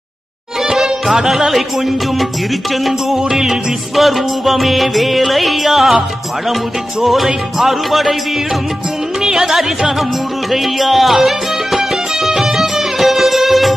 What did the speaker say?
கடலலை கொஞ்சும் திருச்செந்தூரில் விஸ்வரூபமே வேலையா. பழமுதிர்ச்சோலை அறுபடை வீடும் புண்ணிய தரிசனம் முருகையா.